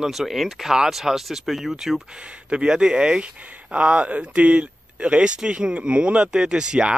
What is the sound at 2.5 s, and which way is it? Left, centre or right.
Speech, centre.